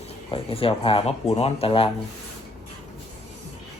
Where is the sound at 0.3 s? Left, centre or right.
Centre.